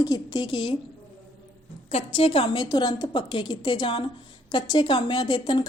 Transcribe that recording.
کیتی کہ کچے کامے ترنت پکے کیتے جان، کچے کامیاں دے تنخواہ۔